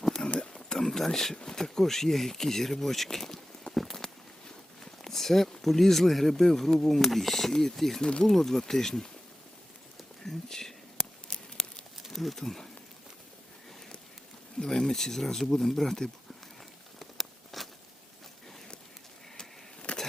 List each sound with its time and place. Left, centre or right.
0.3 s a sound: centre
1.4 s speech: centre
3.7 s walk: centre
7.5 s speech: centre
10.2 s whispering: centre
11.3 s tearing: centre
12.1 s speech: centre
14.6 s speech: centre
17.0 s a sound: centre